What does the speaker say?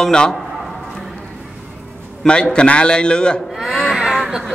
ណោះ ម៉េចកណាលែងលឺ?